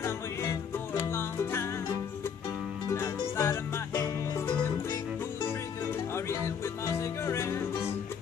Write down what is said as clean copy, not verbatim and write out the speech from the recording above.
I'm waiting for a long time. Now the slide of my hand is a quick pull trigger, or even with my cigarettes.